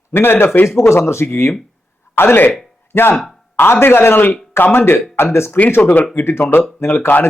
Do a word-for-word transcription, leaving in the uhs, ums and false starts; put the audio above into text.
നിങ്ങൾ എന്റെ ഫേസ്ബുക്ക് സന്ദർശിക്കുകയും അതിലെ ഞാൻ ആദ്യകാലങ്ങളിൽ കമന്റ് അതിന്റെ സ്ക്രീൻഷോട്ടുകൾ ഇട്ടിട്ടുണ്ട്, നിങ്ങൾ കാണുക.